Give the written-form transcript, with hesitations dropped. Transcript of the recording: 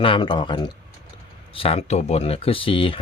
หน้ามันออกกันสามตัวบนนะคือ4